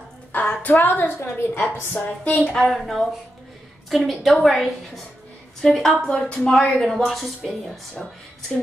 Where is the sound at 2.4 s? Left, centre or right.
Centre.